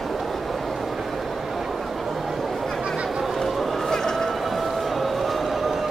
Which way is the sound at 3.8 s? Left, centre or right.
Centre.